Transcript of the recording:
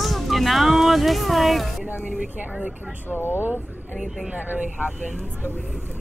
You know, just like, You know, I mean, we can't really control anything that really happens, but we can